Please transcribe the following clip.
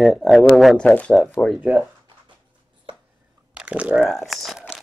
I will one-touch that for you, Jeff. Congrats.